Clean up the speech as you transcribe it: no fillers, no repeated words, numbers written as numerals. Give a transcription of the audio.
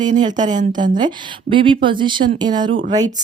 ಏನು ಹೇಳ್ತಾರೆ ಅಂತಂದರೆ, ಬೇಬಿ ಪೊಸಿಷನ್ ಏನಾದರೂ ರೈಟ್.